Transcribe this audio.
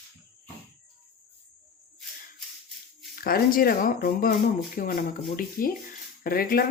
கருஞ்சீரகம் ரொம்ப ரொம்ப முக்கியங்க நமக்கு முடிக்கு. ரெகுலராக.